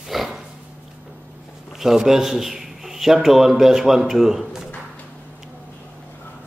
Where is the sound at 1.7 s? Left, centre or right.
Centre.